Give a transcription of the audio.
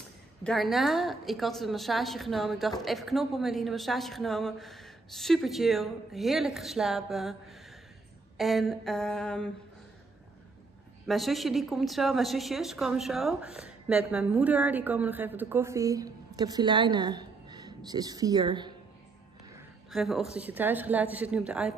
Daarna, ik had een massage genomen. Ik dacht even knoppen met Meline, massage genomen. Super chill, heerlijk geslapen. En mijn zusje die komt zo, mijn zusjes komen zo. Met mijn moeder, die komen nog even op de koffie. Ik heb Filijne, ze is 4. Nog even een ochtendje thuis gelaten, die zit nu op de iPad.